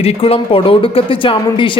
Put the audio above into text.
Irikkulam Pododukkath Chamundi.